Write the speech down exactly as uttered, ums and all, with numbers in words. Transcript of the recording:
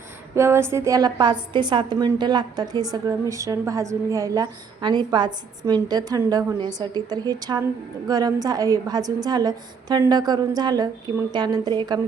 व्यवस्थित याला पाच ते सात मिनटं लागतात हे सगळं मिश्रण भाजून घ्यायला आणि पाच मिनटं थंड होण्यासाठी. तर हे छान गरम झा हे भाजून झालं, थंड करून झालं की मग त्यानंतर एका.